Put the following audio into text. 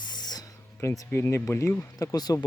В принципі, не болів так особо.